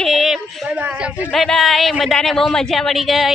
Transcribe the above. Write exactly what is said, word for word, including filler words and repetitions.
Bye bye. બધાને બહુ મજા પડી ગઈ.